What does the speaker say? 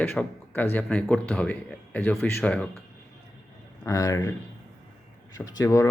সব কাজই আপনাকে করতে হবে এজ অফিস সহায়ক। আর সবচেয়ে বড়।